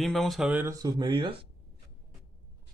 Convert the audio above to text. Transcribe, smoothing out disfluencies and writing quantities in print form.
Bien, vamos a ver sus medidas.